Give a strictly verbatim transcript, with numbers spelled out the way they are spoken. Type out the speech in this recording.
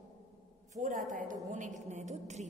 Four आता है तो वो नहीं लिखना है तो थ्री।